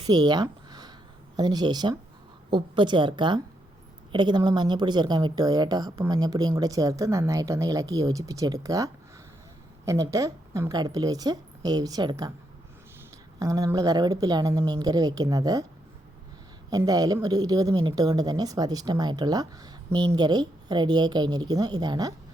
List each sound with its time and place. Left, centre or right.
0.1 s a sound: centre
1.4 s a woman's voice: centre
13.4 s speech: centre
16.6 s speech: centre